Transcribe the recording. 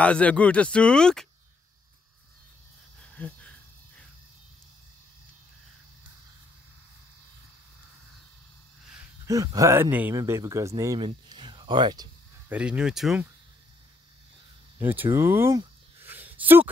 Sehr guter Zug. Nehmen, baby girls, nehmen. All right, ready, new tomb? New tomb. Zug.